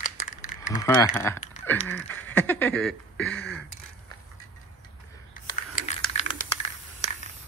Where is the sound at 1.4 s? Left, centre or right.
Left.